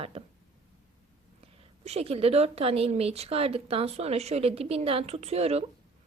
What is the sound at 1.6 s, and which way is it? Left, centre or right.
A woman's voice, right.